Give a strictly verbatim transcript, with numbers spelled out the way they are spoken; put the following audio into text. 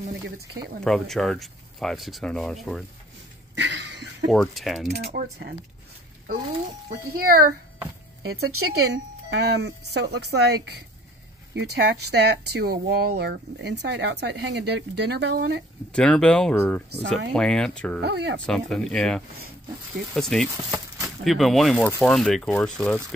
I'm gonna give it to Caitlin. Probably charge five, six hundred dollars for it. Or ten. Uh, or ten. Ooh, looky here. It's a chicken. Um, so it looks like you attach that to a wall or inside, outside. Hang a di- dinner bell on it. Dinner bell, or is it plant or Oh, yeah, plant something? Yeah. That's cute. That's neat. People have been wanting more farm decor, so that's good.